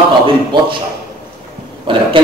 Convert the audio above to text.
بال posture. وأنا بتكلم.